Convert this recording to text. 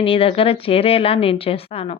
నీ దగ్గర చేరేలా నేను చేస్తాను.